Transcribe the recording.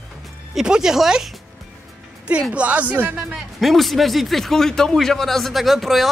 I po těchlech? Ty blázne. My musíme vzít teď kvůli tomu, že ona se takhle projela.